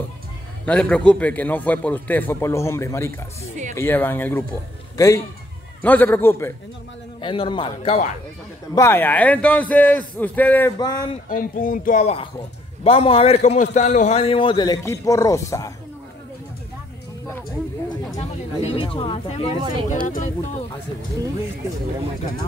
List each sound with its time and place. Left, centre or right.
0.7 s a man's voice: centre
7.2 s a man's voice: left
8.7 s a man's voice: centre
11.2 s a man's voice: left; by 15.7 s centre
18.1 s a sound: left
18.9 s a man's voice: left